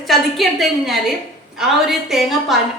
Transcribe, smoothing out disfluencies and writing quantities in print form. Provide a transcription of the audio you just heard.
ചതുക്കി എടുത്തു കഴിഞ്ഞാൽ ആ ഒരു തേങ്ങാപ്പാലിന്.